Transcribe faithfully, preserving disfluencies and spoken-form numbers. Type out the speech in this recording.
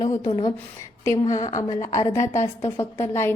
होतो ना, तेव्हा आम्हाला अर्धा तास तर फक्त लाईन.